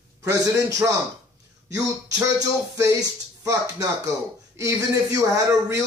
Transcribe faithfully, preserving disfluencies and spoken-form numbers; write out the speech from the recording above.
President Trump, you turtle-faced fuckknuckle. Even if you had a real